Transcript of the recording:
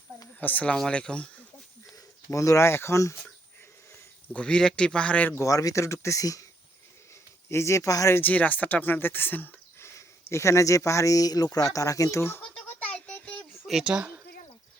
আসসালামু আলাইকুম বন্ধুরা, এখন গভীর একটি পাহাড়ের গুহার ভিতরে ঢুকতেছি। এই যে পাহাড়ের যে রাস্তাটা আপনারা দেখতেছেন, এখানে যে পাহাড়ি লোকরা তারা কিন্তু এটা।